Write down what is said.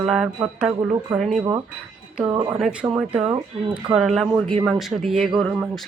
করলার ভর্তাগুলো করে নিব। তো অনেক সময় তো করলা মুরগির মাংস দিয়ে, গরুর মাংস।